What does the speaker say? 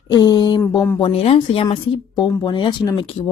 Bombonera, se llama así, Bombonera, si no me equivoco.